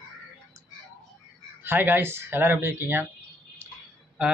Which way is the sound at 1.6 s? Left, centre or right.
Right.